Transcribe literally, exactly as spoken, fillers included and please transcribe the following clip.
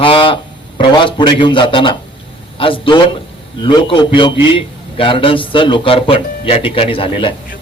हा प्रवास पुढे घेऊन जाताना आज दोन लोकउपयोगी गार्डन्सचं लोकार्पण या ठिकाणी झालेलं आहे.